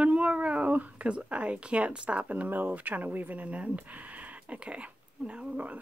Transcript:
One more row, because I can't stop in the middle of trying to weave in an end. Okay, now we're going.